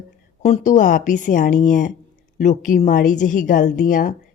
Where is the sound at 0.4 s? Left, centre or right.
Left.